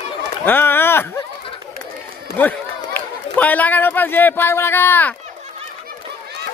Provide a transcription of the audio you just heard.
हा, हा. पाय लागायला पाहिजे, पाय लागा.